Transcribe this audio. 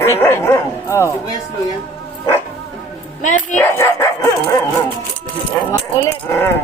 Oh. Sibuyas lo yan. Melvin! Makulit.